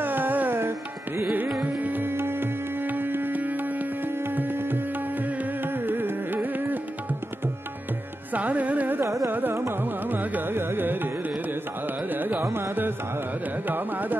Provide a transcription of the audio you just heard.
ri sa re re da da da ma ma ma ga ga ga re re re sa re ga ma da sa re ga ma da.